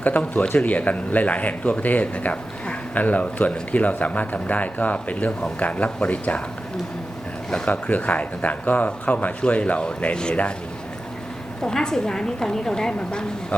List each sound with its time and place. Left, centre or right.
0.0 s speech: left
7.7 s speech: left
11.6 s a woman's voice: centre